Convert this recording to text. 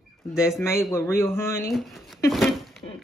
That's made with real honey.